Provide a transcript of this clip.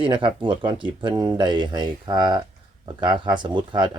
นะครับงวดก่อนที่เพิ่นได้ให้ค่าปากกาค่าสมุดค่า